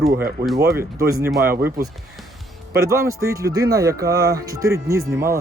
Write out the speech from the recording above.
Друге у Львові, дознімаю випуск. Перед вами стоїть людина, яка 4 дні знімала.